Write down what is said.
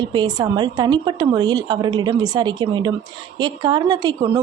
பேசாமல் தனிப்பட்ட முறையில் அவர்களிடம் விசாரிக்க வேண்டும். எக்காரணத்தை கொண்டும்.